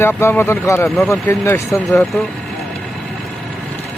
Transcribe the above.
আপনার মতন করেন, নতুন কিনে এসছেন যেহেতু।